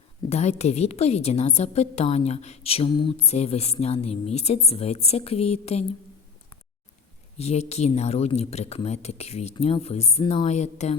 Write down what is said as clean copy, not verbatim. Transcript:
Дайте відповіді на запитання, чому цей весняний місяць зветься квітень? Які народні прикмети квітня ви знаєте?